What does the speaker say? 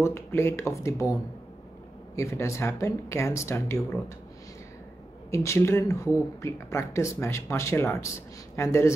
Growth plate of the bone, if it has happened, can stunt your growth. In children who practice martial arts and there is